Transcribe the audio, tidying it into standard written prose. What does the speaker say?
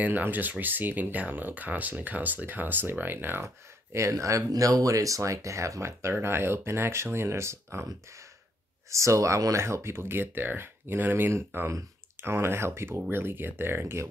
And I'm just receiving download constantly, constantly, constantly right now. And I know what it's like to have my third eye open, actually. And there's, so I want to help people get there. You know what I mean? I want to help people really get there and get